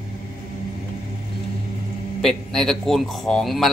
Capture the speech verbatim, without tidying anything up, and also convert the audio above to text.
เป็ดในตระกูลของมัน